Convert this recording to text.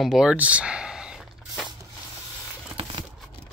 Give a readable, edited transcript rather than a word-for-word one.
Boards.